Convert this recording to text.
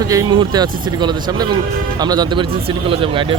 এই মুহূর্তে আছি সিটি কলেজের সামনে এবং আমরা জানতে পেরেছি সিটি কলেজ এবং আইডিয়া।